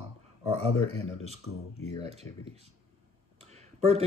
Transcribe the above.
or other end of the school year activities. Birthday.